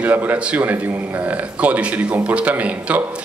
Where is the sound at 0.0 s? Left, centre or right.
Right.